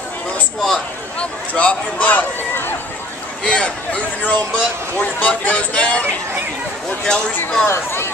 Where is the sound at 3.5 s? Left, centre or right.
Left.